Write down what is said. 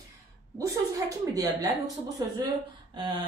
Bu sözü həkim mi deyə bilər, yoxsa bu sözü